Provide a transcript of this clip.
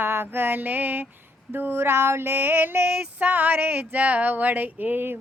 लागले, दुरावलेले सारे जवळ येऊ.